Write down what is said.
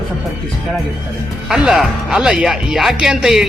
ಸಂಪರ್ಕಿಸಿ, ಕೆಳಗಿರ್ತಾರೆ. ಅಲ್ಲ ಅಲ್ಲ, ಯಾಕೆ ಅಂತ ಹೇಳಿ.